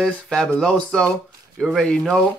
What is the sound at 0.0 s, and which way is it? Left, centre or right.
Speech, centre.